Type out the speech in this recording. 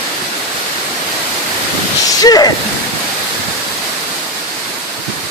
Shit!